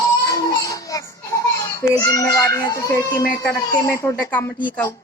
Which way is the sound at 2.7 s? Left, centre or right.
Left.